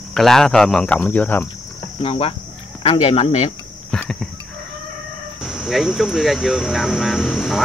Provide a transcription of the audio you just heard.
Cái lá nó thơm còn cộng nó chưa thơm. Ngon quá. Ăn về mạnh miệng. Nghỉ chút đi ra vườn làm.